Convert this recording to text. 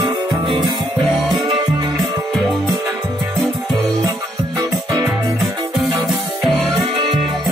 (no speech)